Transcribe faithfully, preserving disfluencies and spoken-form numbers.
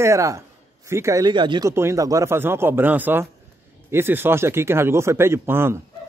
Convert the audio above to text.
Galera, fica aí ligadinho que eu tô indo agora fazer uma cobrança, ó. Esse short aqui que rasgou foi pé de pano.